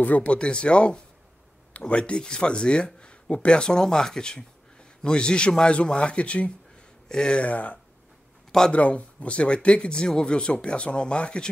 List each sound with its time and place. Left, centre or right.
0.0 s speech: left
7.4 s speech: left
8.5 s speech: centre
8.7 s speech: left